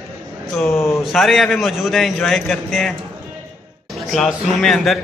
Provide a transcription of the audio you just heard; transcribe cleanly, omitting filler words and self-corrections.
तो सारे यहाँ पे मौजूद हैं, एंजॉय करते हैं क्लासरूम में अंदर।